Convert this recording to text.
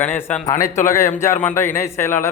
கணேசன், அனைத்துலக எம்ஜிஆர் மன்ற இணை செயலாளர்.